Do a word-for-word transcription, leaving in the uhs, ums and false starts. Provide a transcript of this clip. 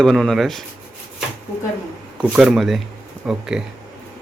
बनवणार आहेस? कुकरमध्ये. कुकरमध्ये, ओके.